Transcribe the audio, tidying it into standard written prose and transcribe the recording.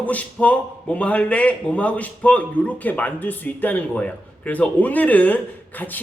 하고 싶어, 뭐뭐 할래, 뭐뭐 하고 싶어, 요렇게 만들 수 있다는 거예요. 그래서 오늘은 같이.